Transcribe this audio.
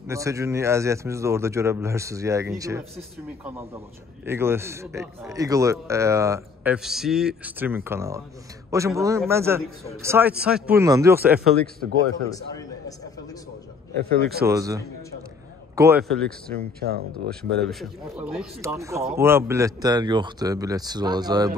Neçə günlük əziyyətimizi də orada görə bilərsiniz yəqin ki. Eagle FC streaming kanalda olacaq. Eagle FC streaming kanalı. Hoşum, bunu məncə site bununlandır, yoxsa FLX-dir? Go FLX. Arena FLX olacaq. FLX olacaq. Go FLX streaming kanaldır. Hoşum, belə bir şey. FLX.com. Bura biletlər yoxdur, biletsiz olacaq.